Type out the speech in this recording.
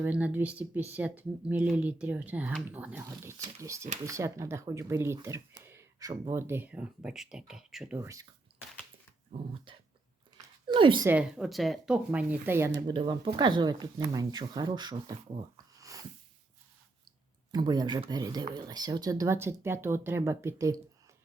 На 250 мл. Це гамно не годиться. 250, треба хоч би літр, щоб води. О, бачите, яке чудовисько. От. Ну і все. Оце токмані, та я не буду вам показувати, тут нема нічого хорошого такого. Бо я вже передивилася. Оце 25-го треба піти.